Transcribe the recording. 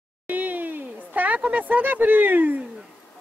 Está começando a abrir.